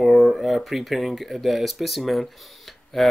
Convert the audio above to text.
For preparing the specimen.